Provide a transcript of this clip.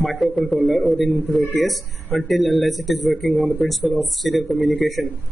Microcontroller or in Proteus until unless it is working on the principle of serial communication.